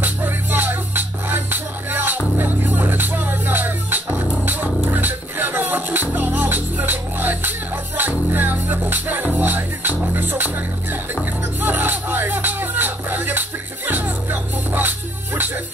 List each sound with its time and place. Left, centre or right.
0.0 s music: right